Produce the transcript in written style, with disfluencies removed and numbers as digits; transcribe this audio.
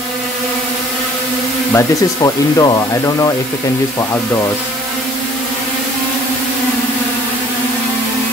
But this is for indoor. I don't know if you can use for outdoors.